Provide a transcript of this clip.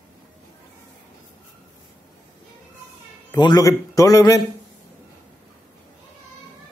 Don't look at me.